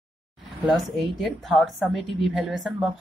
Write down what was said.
class 8-এর third summative evaluation বা